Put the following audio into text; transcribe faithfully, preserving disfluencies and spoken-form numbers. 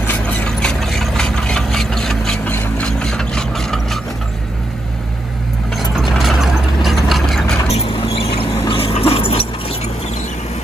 (no speech)